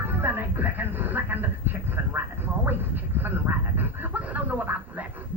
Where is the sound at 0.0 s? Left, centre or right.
Right.